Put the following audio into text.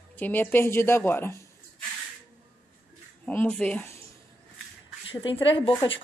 Fiquei meio perdida agora. Vamos ver. Acho que tem três bocas de